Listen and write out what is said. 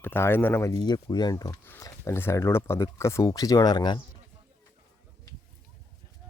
ഇപ്പോൾ താഴെ എന്ന് പറഞ്ഞാൽ വലിയ കുഴിയാണ് കേട്ടോ. അതിന്റെ സൈഡിലൂടെ പതുക്കെ സൂക്ഷിച്ച് വേണം ഇറങ്ങാൻ.